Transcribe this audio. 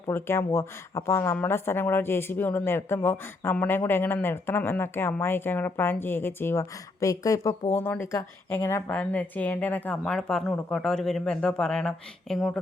പൊളിക്കാൻ പോവുക. അപ്പോൾ നമ്മുടെ സ്ഥലം കൂടെ JCB കൊണ്ട് നിരത്തുമ്പോൾ നമ്മുടെയും കൂടെ എങ്ങനെ നിരത്തണം എന്നൊക്കെ അമ്മായി ഇക്കയും കൂടെ പ്ലാൻ ചെയ്യുകയൊക്കെ ചെയ്യുക. അപ്പോൾ ഇക്ക ഇപ്പോൾ പോകുന്നതുകൊണ്ട് ഇക്ക എങ്ങനെയാണ് പ്ലാൻ ചെയ്യേണ്ടതെന്നൊക്കെ അമ്മായിയോട് പറഞ്ഞു കൊടുക്കും കേട്ടോ. അവർ വരുമ്പോൾ എന്തോ പറയണം, എങ്ങോട്ട്.